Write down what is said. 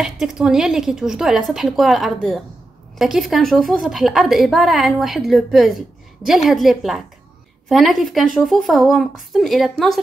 التكتونيه اللي كيتوجدوا على سطح الكره الأرضية. فكيف كنشوفوا سطح الأرض عبارة عن واحد le puzzle ديال هاد les plaques. فهنا كيف كنشوفوا فهو مقسم إلى 12.